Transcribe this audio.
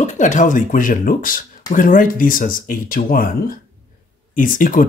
Looking at how the equation looks, we can write this as 81 is equal